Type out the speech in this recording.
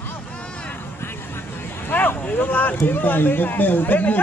Trọng tài Ngọc Bèo.